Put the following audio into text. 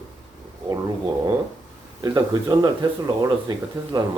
오르고, 일단 그 전날 테슬라 올랐으니까 테슬라는.